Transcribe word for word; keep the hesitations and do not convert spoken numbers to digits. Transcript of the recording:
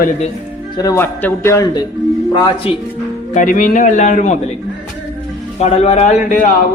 വലുത്, ചെറിയ വറ്റ കുട്ടികളുണ്ട്, പ്രാച്ചി, കരിമീനിനെ വെല്ലാനൊരു മുതല്, കടൽ വരാലുണ്ട്. ആവു.